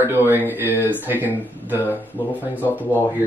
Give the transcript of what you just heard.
Doing is taking the little things off the wall here.